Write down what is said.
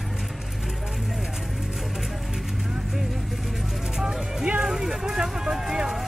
いやー、こっちや。